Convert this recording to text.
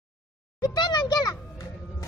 Tenang, Gela.